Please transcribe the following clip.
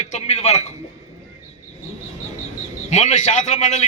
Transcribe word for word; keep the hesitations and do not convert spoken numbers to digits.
తొమ్మిది వరకు. మొన్న శాసన మండలి.